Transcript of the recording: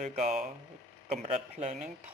ឬក៏កម្រិតភ្លើងហ្នឹង។